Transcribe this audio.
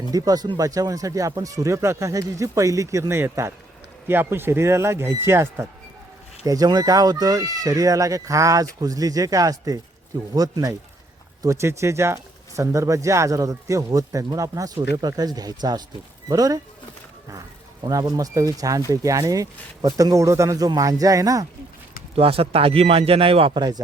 थंडीपासून बचावण्यासाठी आपण सूर्यप्रकाशाची जी पहिली किरणं येतात ती आपण शरीराला घ्यायची असतात. त्याच्यामुळे काय होतं, शरीराला काय खाज खुजली जे काय असते ती होत नाही. त्वचेचे ज्या संदर्भात जे आजार होतात ते होत नाहीत. म्हणून आपण हा सूर्यप्रकाश घ्यायचा असतो, बरोबर आहे? हां, म्हणून आपण मस्तपैकी छानपैकी. आणि पतंग उडवताना जो मांजा आहे ना, तो असा तागी मांजा नाही वापरायचा.